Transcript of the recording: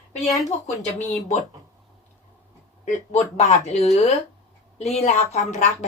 เพราะฉะนั้นพวกคุณจะมีบทบาทหรือ ลีลาความรัก